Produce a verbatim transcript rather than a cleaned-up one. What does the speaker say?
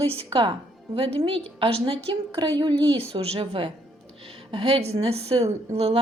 Близька, ведмідь аж на тім краю лісу живе. Геть знесилила.